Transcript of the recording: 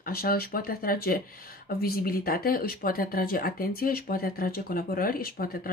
Așa își poate atrage vizibilitate, își poate atrage atenție, își poate atrage colaborări, își poate atrage.